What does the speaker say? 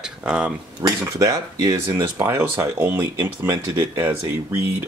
The reason for that is in this BIOS I only implemented it as a read